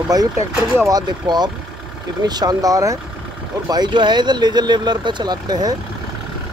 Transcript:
भाई ट्रैक्टर की आवाज़ देखो आप कितनी शानदार है। और भाई जो है इधर लेजर लेवलर पे चलाते हैं।